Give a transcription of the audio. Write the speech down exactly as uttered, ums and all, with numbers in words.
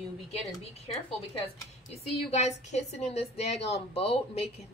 New beginning. Be careful, because you see you guys kissing in this daggone boat, making